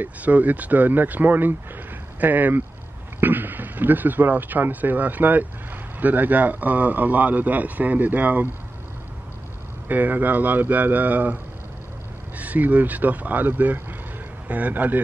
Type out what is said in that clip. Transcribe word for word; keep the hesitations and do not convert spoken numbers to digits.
So it's the next morning, and this is what I was trying to say last night, that I got uh, a lot of that sanded down, and I got a lot of that uh, sealing stuff out of there, and I did.